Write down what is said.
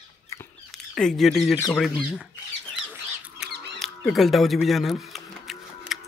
एक जेट कपड़े धोने, फिर कल दाऊ जी भी जाना है।